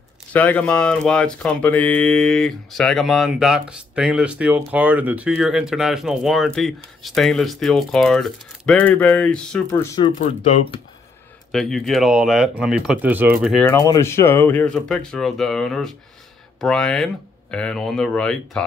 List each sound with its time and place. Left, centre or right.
0.3 s speech: centre
10.1 s speech: left
11.5 s speech: centre
13.7 s speech: centre